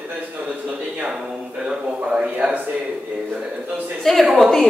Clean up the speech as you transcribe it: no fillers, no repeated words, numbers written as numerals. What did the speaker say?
Está diciendo que no tenía como un reloj como para guiarse. Entonces, Sería como.